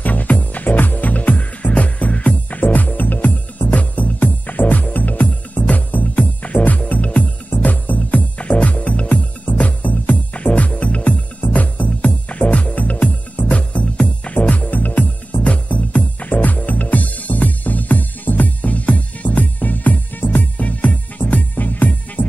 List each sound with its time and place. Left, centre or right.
0.0 s music: left